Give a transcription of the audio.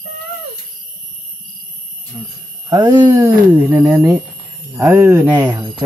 ແນ່ໆນີ້ ແນ່.